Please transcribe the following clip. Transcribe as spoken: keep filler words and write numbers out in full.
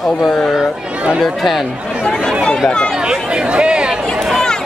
Over under ten. Go back up.